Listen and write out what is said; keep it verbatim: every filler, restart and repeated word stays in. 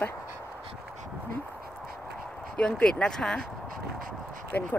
ไป อยู่อังกฤษนะคะ เป็นคน